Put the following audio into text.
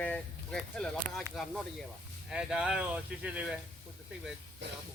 ပှဲၤခဲလၢာ်လီၤ တအါစှၤနီတယဲၢ်ဘၣ်။ အဲ ဒါကတော့ ရှင်းရှင်းလေးပဲ ကိုယ်တစိတ်ပဲ။